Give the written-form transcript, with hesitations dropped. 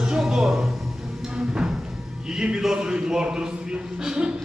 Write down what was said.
Що Доро? Її підозрюють в мордорстві.